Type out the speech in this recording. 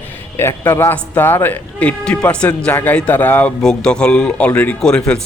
একটা রাস্তার 80% জায়গায় তারা ভোগ দখল অলরেডি করে ফেলছে।